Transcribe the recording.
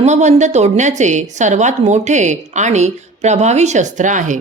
कर्मबंध तोडण्याचे सर्वात मोठे आणि प्रभावी शस्त्र आहे.